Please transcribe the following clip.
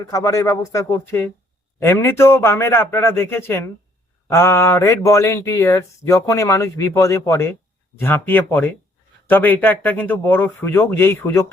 খাবারের ব্যবস্থা করছে। এমনিতেও বামেরা আপনারা দেখেছেন, রেড ভলেন্টিয়ার্স যখনই মানুষ বিপদে পড়ে ঝাঁপিয়ে পড়ে। তবে এটা একটা কিন্তু বড় সুযোগ, যেই সুযোগটা।